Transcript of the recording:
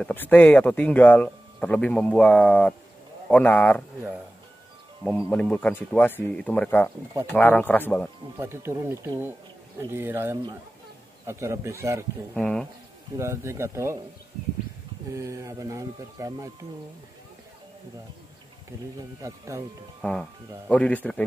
Tetap stay atau tinggal, terlebih membuat onar, menimbulkan situasi, itu mereka melarang keras banget. Bupati turun itu di Rayam acara besar itu. Sudah tiga toh, apa namanya, pertama itu sudah Kelisa dikasih tahu itu. Oh, di distrik.